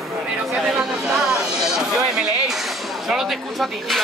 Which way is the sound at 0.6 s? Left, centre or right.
Centre.